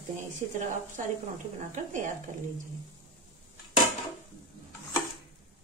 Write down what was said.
इसी तरह आप सारे पराठे बनाकर तैयार कर लीजिए।